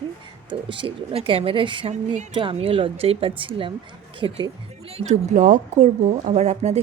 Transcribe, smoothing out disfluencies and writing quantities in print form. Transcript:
তো সেই জন্য ক্যামেরার সামনে একটু আমিও লজ্জাই পাচ্ছিলাম খেতে, কিন্তু ব্লগ করব আবার আপনাদের।